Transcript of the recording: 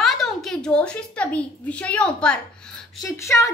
के जोशिस्त भी विषयों पर शिक्षा।